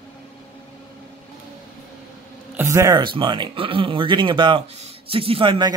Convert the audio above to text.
Atheris mining. We're getting about 65 mega